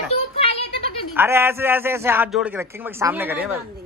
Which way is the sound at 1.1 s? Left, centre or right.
Centre.